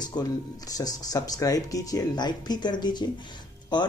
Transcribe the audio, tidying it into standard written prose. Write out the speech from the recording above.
इसको सब्सक्राइब कीजिए, लाइक भी कर दीजिए और।